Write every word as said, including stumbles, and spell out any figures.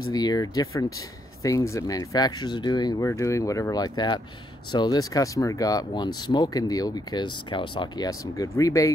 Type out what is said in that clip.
Of the year, different things that manufacturers are doing, we're doing, whatever like that. So this customer got one smoking deal because Kawasaki has some good rebates.